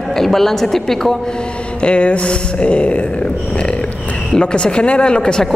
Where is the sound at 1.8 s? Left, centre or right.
Left.